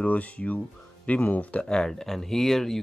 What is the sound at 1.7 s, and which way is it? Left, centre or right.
Speech, centre.